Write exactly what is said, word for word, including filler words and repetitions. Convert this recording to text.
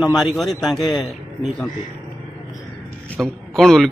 ମାରିକରି ତାଙ୍କେ ନେଇଛନ୍ତି। କ'ଣ ବୋଲି?